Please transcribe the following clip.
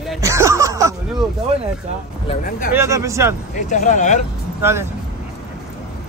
Boludo, está buena esta. ¿La blanca? Esta está especial. Esta es rara, a ver. Dale.